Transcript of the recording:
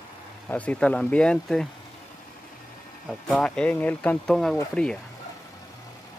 Así está el ambiente acá en el Cantón Agua Fría.